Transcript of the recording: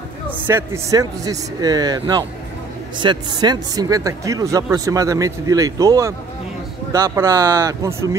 750 quilos aproximadamente de leitoa. Dá para consumir.